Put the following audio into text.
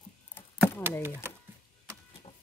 Olha aí, ó.